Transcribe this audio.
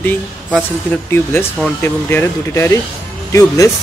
পাচ্ছেন কিন্তু tubeless, front এবং রিয়ারের দুটি টায়ারই টিউবলেস।